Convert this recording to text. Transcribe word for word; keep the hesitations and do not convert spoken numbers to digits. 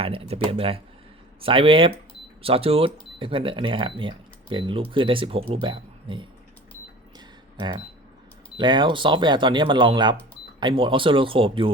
เนี่ยจะเปลี่ยนไปอะไร Sine wave sawtooth อันนี้ครับเนี่ยเปลี่ยนรูปคลื่นได้ สิบหก รูปแบบนี่ อ่า แล้วซอฟต์แวร์ตอนนี้มันรองรับไอโหมด oscilloscope อยู่